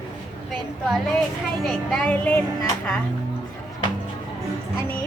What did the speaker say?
เป็นตัวเลขให้เด็กได้เล่นนะคะ อันนี้